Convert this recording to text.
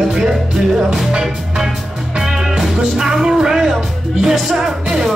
Get there. 'Cause I'm around, yes I am.